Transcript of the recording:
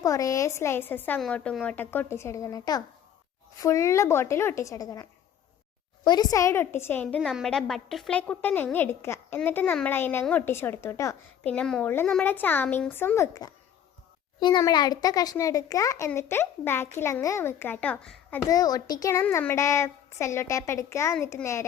കുറേ സ്ലൈസസ് അങ്ങോട്ടും ഇങ്ങോട്ടൊക്കെ ഒട്ടിച്ചെടുക്കണം കേട്ടോ. ഫുള്ള് ബോട്ടിൽ ഒട്ടിച്ചെടുക്കണം. ഒരു സൈഡ് ഒട്ടിച്ച് കഴിഞ്ഞിട്ട് നമ്മുടെ ബട്ടർഫ്ലൈ കുട്ടൻ അങ്ങ് എടുക്കുക. എന്നിട്ട് നമ്മൾ അതിനങ്ങ് ഒട്ടിച്ചു കൊടുത്തു കേട്ടോ. പിന്നെ മുകളിൽ നമ്മുടെ ചാമിങ്സും വെക്കുക. ഇനി നമ്മുടെ അടുത്ത കഷ്ണം എടുക്കുക. എന്നിട്ട് ബാക്കിൽ അങ്ങ് വെക്കുക കേട്ടോ. അത് ഒട്ടിക്കണം. നമ്മുടെ സെല്ലോ ടേപ്പ് എടുക്കുക. എന്നിട്ട് നേരെ.